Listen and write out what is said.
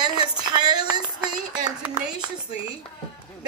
And has tirelessly and tenaciously